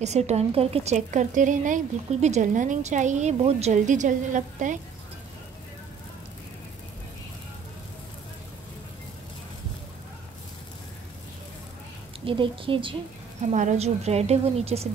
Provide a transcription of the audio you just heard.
इसे टर्न करके चेक करते रहना है, बिल्कुल भी जलना नहीं चाहिए, बहुत जल्दी जलने लगता है। ये देखिए जी, हमारा जो ब्रेड है वो नीचे से।